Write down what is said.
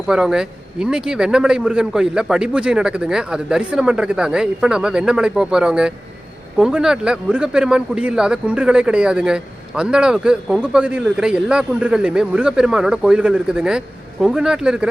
போகிறோங்க. இன்னைக்கு வெண்ணமலை முருகன் கோயிலில் படிபூஜை நடக்குதுங்க. அது தரிசனம் பண்ணுறதுக்கு தாங்க இப்போ நம்ம வெண்ணமலை போக போகிறோங்க. கொங்கு நாட்டில் முருகப்பெருமான் குடியில்லாத குன்றுகளே கிடையாதுங்க. அந்த அளவுக்கு கொங்கு பகுதியில் இருக்கிற எல்லா குன்றுகள்லையுமே முருகப்பெருமானோட கோயில்கள் இருக்குதுங்க. கொங்கு நாட்டில் இருக்கிற